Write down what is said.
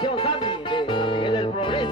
Sami de San Miguel del Progreso.